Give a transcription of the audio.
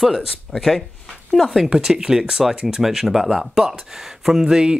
Fuller's, okay? Nothing particularly exciting to mention about that. But from the